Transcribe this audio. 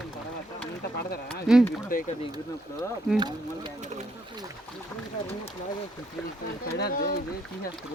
తర్వాత అంత పడతారా? ఇక్కడ ఎగిరినప్పుడు మామూలుగా ఎగరరు. ఇది తీసేస్తారు.